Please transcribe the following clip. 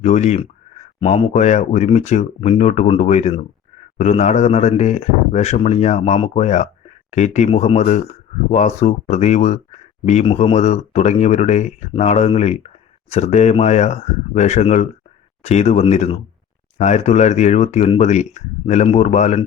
ജോലിയും മാമുക്കോയ ഒരുമിച്ച് മുന്നോട്ട് കൊണ്ടുപോയിരുന്നു. ഒരു നാടക നടന്റെ വേഷമണിഞ്ഞ Mamukkoya KT Muhammad, Vasu, Pradeep, B Muhammad തുടങ്ങിയവരുടെ നാടകങ്ങളിൽ ശ്രദ്ധേയമായ വേഷങ്ങൾ ചെയ്തു വന്നിരുന്നു. 1979-ൽ നിലമ്പൂർ ബാലൻ.